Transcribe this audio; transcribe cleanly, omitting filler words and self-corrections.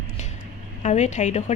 আৰু এই ঠাইডোখৰ।